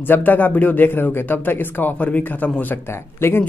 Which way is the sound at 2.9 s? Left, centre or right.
Left.